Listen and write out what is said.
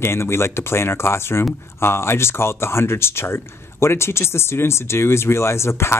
Game that we like to play in our classroom. I just call it the hundreds chart. What it teaches the students to do is realize their